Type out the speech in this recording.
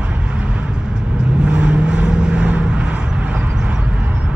(no speech)